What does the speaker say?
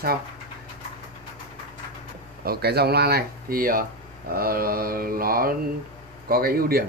Sau. Ở cái dòng loa này thì nó có cái ưu điểm.